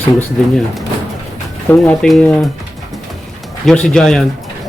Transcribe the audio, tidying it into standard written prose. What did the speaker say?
Gusto din niya. Itong ating Jersey Giant.